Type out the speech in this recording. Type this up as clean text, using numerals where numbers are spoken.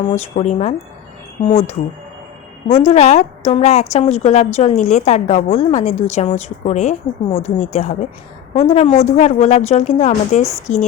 চামচ পরিমাণ মধু। বন্ধুরা, তোমরা 1 চামচ গোলাপ জল নিলে তার ডবল মানে 2 চামচ করে মধু নিতে হবে। বন্ধুরা, মধু আর গোলাপ জল কিন্তু আমাদের স্কিনের